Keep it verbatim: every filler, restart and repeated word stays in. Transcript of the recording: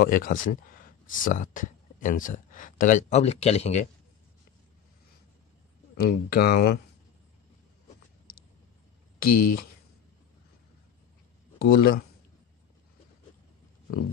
एक हासिल सात आंसर। तो गाइस अब लिख क्या लिखेंगे, गांव की कुल।